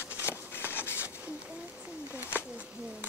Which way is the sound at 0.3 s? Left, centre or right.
Left.